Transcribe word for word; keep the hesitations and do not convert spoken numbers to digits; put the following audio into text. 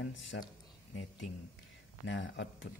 Subnetting. Nah, output.